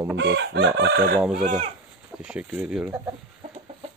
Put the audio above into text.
Babamın dostuna, akrabamıza da teşekkür ediyorum.